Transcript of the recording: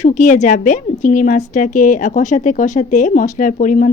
শুকিয়ে যাবে। চিংড়ি মাছটাকে কষাতে কষাতে মশলার পরিমাণ।